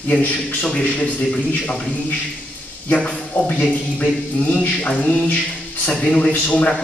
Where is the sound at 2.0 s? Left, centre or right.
Left.